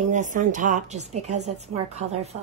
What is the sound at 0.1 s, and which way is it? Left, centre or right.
Speech, centre.